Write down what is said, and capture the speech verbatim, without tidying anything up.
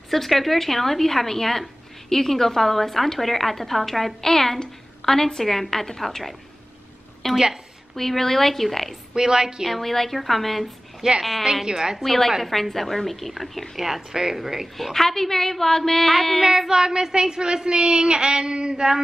Subscribe to our channel if you haven't yet. You can go follow us on Twitter at The Pal Tribe and on Instagram at The Pal Tribe. And we, yes. we really like you guys. We like you. And we like your comments. Yes, thank you. It's so fun. we like The friends that we're making on here. Yeah, it's very, very cool. Happy Merry Vlogmas! Happy Merry Vlogmas. Thanks for listening. And um,